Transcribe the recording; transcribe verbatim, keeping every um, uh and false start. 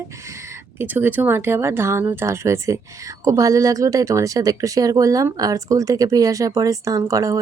কিছু কিছু মাঠে আবার ধানও চাষ হয়েছে। খুব ভালো লাগলো, তাই তোমাদের সাথে একটু শেয়ার করলাম। আর স্কুল থেকে ফিরে আসার পরে স্নান করা।